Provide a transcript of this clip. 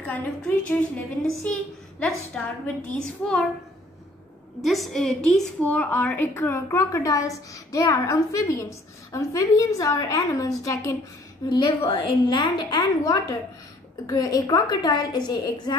Kind of creatures live in the sea. Let's start with these four. These four are crocodiles. They are amphibians. Amphibians are animals that can live in land and water. A crocodile is an example.